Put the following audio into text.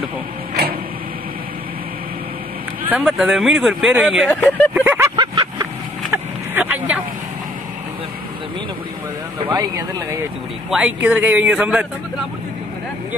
சம்பத், அது மீனுக்கு ஒரு பேர் வைங்க. ஐயா, இந்த மீனை பிடிக்கும் போது அந்த வாய்க்கு எதிரில் கை வச்சு பிடிக்கும். வாய்க்கு எதிரில் கை வைங்க சம்பத். இங்க.